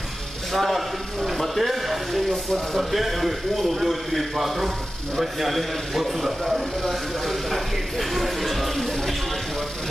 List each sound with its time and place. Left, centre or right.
0.5 s a man's voice: centre